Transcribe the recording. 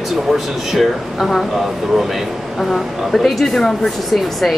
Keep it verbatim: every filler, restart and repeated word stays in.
And horses share Uh-huh. uh, the romaine. Uh-huh. Uh, But they do their own purchasing of, say,